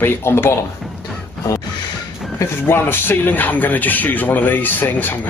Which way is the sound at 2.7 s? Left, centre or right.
Left.